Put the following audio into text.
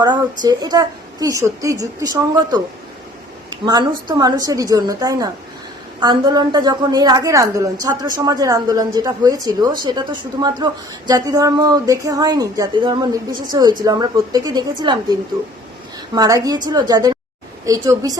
করা হচ্ছে, এটা কি সত্যিই যুক্তিসঙ্গত? মানুষ তো মানুষেরই জন্য, তাই না? আন্দোলনটা যখন এর আগের আন্দোলন, ছাত্র সমাজের আন্দোলন যেটা হয়েছিল, সেটা তো শুধুমাত্র জাতি ধর্ম দেখে হয়নি, জাতি ধর্ম নির্বিশেষে হয়েছিল। আমরা প্রত্যেকে দেখেছিলাম, কিন্তু মারা গিয়েছিল যাদের এই 24শে।